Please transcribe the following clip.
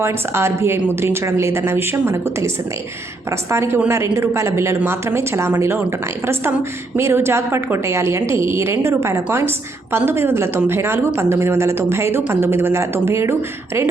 Coins RBI ముద్రించడం లేదన్న విషయం మనకు తెలిసిందే. ప్రస్తుతానికి ఉన్న 2 రూపాయల బిళ్ళలు మాత్రమే చలామణిలో ఉంటున్నాయి. ప్రస్తుతం మీరు జాక్పాట్ కొట్టేయాలి అంటే ఈ 2 రూపాయల కాయిన్స్ 1994, 1995, 1997, 2.